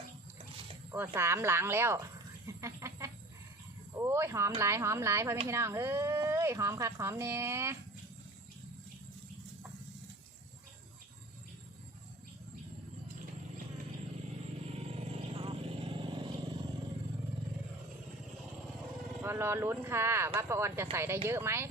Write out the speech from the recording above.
ก็สามหลังแล้ว โอ้ยหอมหลายหอมหลายพ่อแม่พี่น้องเอ้ยหอมคักหอมแน่ ก็รอลุ้นค่ะ ว่าป้าออนจะใส่ได้เยอะไหม